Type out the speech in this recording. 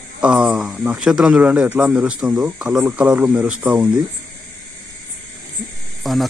ఆ నక్షత్రం చూడండి ఎట్లా మెరుస్తుందో, కలర్లు కలర్లు మెరుస్తూ ఉంది. ఆ.